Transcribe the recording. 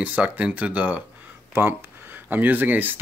Sucked into the pump. I'm using a